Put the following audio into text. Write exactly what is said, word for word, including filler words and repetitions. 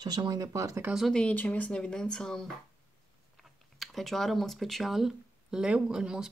Și așa mai departe. Ca zodii ce mi ies în evidență, Fecioară în mod special, Leu în mod